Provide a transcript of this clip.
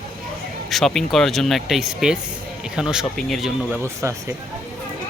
Shopping করার জন্য একটা স্পেস, এখানেও শপিংয়ের জন্য ব্যবস্থা আছে।